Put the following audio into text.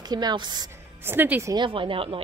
Mickey Mouse sneddy thing, have I now at night?